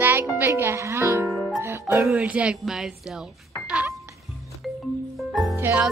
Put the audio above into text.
I can make a house or protect myself. Okay, I'll